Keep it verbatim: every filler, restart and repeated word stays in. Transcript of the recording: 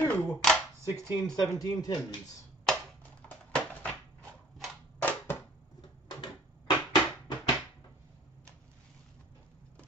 Two sixteen seventeen tins.